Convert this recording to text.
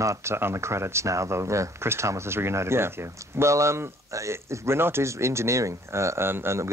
Not on the credits now, though. Chris Thomas is reunited with you. Well, Renato is engineering, and.